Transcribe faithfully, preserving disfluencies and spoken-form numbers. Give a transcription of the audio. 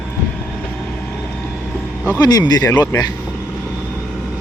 เอาคือนิ่มดีแถรถไหม